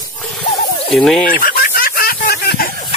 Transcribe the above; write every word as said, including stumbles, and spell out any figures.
Ini.